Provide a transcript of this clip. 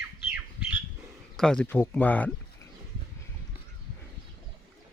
96 บาท